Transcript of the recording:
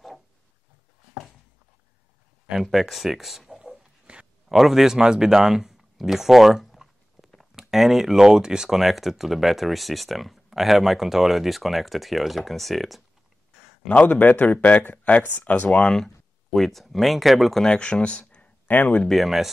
and pack 6. All of this must be done before any load is connected to the battery system. I have my controller disconnected here, as you can see it. Now the battery pack acts as one with main cable connections and with BMS.